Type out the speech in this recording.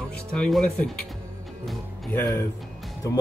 I'll just tell you what I think. We have the